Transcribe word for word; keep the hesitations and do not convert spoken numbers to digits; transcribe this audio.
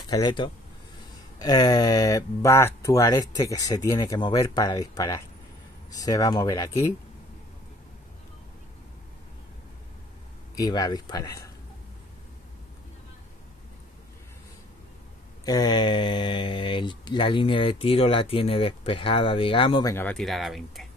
Esqueleto. Eh, va a actuar este que se tiene que mover para disparar. Se va a mover aquí y va a disparar. Eh, la línea de tiro la tiene despejada, digamos. Venga, va a tirar a veinte.